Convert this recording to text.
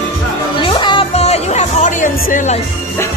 You have audience here, like.